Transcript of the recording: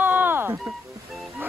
う。